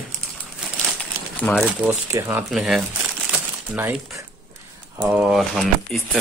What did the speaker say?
हमारे दोस्त के हाथ में है नाइफ और हम इस तरह।